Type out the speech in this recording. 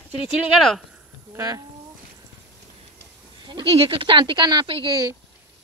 Cilik-cilik kan lho. Iki nggih kecantikan apik iki.